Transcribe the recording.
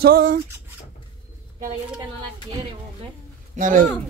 Soda. Que la Jessica no la quiere, vos ves. No le...